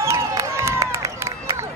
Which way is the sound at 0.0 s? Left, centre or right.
Right.